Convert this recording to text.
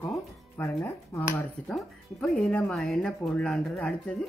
பாருங்கள், மாவு அரைச்சிட்டோம். இப்போ இதில் என்ன போடலான்றது அடுத்தது.